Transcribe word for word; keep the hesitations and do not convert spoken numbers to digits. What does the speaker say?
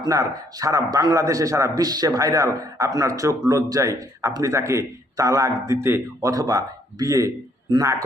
আপনার সারা বাংলাদেশে, সারা বিশ্বে ভাইরাল, আপনার চোখ লজ্জায় আপনি তাকে তালাক দিতে অথবা বিয়ে না।